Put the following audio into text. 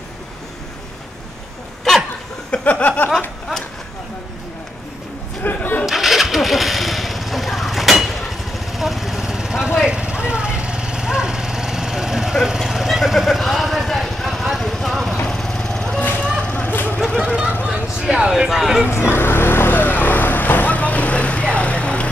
干！他会。啊，在阿迪超好。真笑的嘛。我讲伊真笑的。